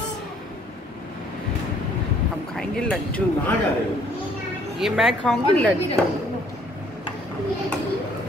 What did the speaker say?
हम खाएंगे लड्डू। ये मैं खाऊंगी लड्डू।